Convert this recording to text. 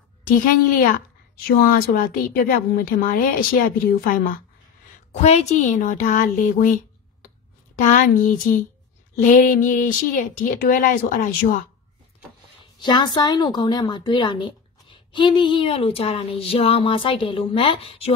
ဒီခန်းကြီးလေးကရွာဆိုတာသိပြောပြဘူးမထင်ပါတယ်အရှိရဗီဒီယိုဖိုင်မှာခွဲကြည့်ရင်တော့ဒါကလေကွင်းဒါကမြေကြီးလေတွေမြေတွေရှိတဲ့ဒီအတွဲလိုက်ဆိုအဲ့ဒါရွာရာဆိုင်လို့ခေါင်းထဲမှာတွေးတာနဲ့ဟင်းသီးဟင်းရွက်လို့ကြားတာနဲ့ရွာမှာစိုက်တယ်လို့မှတ်ရွာ။